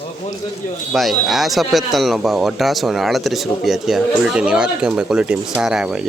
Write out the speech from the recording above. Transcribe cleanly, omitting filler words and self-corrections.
ભાઈ, આ સફેદ તલનો ભાવ 1838 રૂપિયા થયા. ક્વોલિટીની વાત કેમ ભાઈ, ક્વોલિટીમાં સારા ભાઈ.